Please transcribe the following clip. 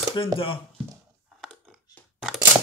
Bin da.